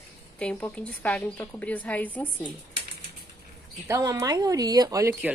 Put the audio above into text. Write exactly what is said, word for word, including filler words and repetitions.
Tem um pouquinho de esfagno pra cobrir as raízes em cima. Então, a maioria, olha aqui, olha.